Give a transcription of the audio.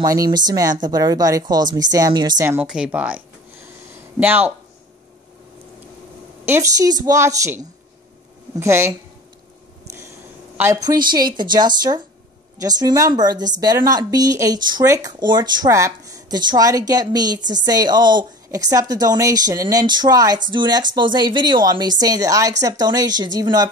My name is Samantha, but everybody calls me Sammy or Sam. Okay, bye. Now, if she's watching, okay, I appreciate the gesture. Just remember, this better not be a trick or trap to try to get me to say, oh, accept a donation, and then try to do an expose video on me saying that I accept donations, even though I